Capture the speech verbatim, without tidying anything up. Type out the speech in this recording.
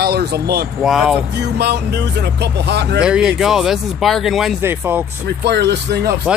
a month. Wow. That's a few Mountain Dews and a couple hot and ready There you go. This is Bargain Wednesday, folks. Let me fire this thing up.